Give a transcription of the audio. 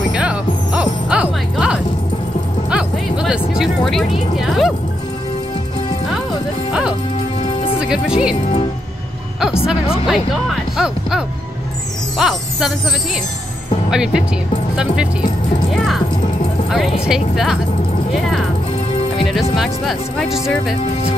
We go. Oh, oh. Oh my gosh. Oh, wait, what this? 240? Yeah. Woo. Oh, this is a good machine. Oh, 7. Oh my gosh. Oh, oh. Wow, 717. I mean 15. 715. Yeah. I will take that. Yeah. I mean, it is a max bet, so I deserve it.